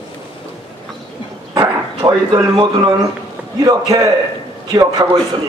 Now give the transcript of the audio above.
저희들 모두는 이렇게 기억하고 있습니다.